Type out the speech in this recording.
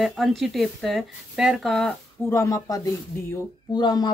अंची tape तै पैर का पूरा मापा दियो, पूरा माप।